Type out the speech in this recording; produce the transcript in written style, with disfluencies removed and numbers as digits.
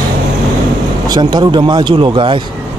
Siantar udah maju loh guys.